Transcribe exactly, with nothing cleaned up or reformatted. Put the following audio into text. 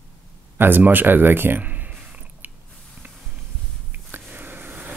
as much as I can.